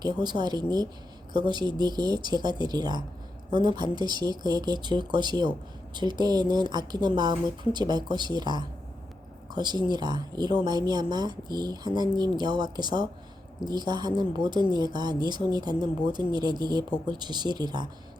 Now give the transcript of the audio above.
호소하리니 그것이 네게 죄가 되리라. 너는 반드시 그에게 줄 것이요 줄 때에는 아끼는 마음을 품지 말 것이니라. 이로 말미암아 네 하나님 여호와께서 네가 하는 모든 일과 네 손이 닿는 모든 일에 네게 복을 주시리라.